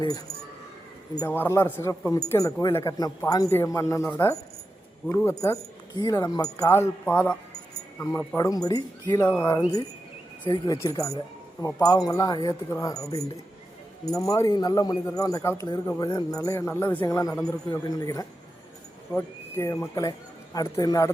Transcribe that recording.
இந்த வரலாறு சிறப்பு மிக்க இந்த கோயிலை கட்டின பாண்டிய மன்னனோட உருவத்தை கீழே நம்ம கால் பாதம் நம்ம படும்படி கீழே வரைஞ்சி செதுக்கி வச்சுருக்காங்க. நம்ம பாவங்கள்லாம் ஏற்றுக்கிறோம் அப்படின்ட்டு. இந்த மாதிரி நல்ல மனிதர்கள் அந்த காலத்தில் இருக்க போய் நிறைய நல்ல விஷயங்கள்லாம் நடந்திருக்கு அப்படின்னு நினைக்கிறேன். ஓகே மக்களே, அடுத்து இந்த அடுத்த.